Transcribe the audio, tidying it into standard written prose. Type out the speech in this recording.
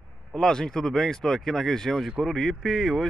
Olá, gente, tudo bem? Estou aqui na região de Coruripe e hoje